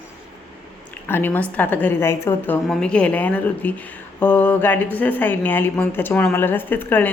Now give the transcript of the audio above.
आणि मस्त आता घरी जायचं होतं. मम्मी घ्यायला येणार होती. गाडी दुसऱ्या साईडने आली, मग त्याच्यामुळं मला रस्तेच कळले.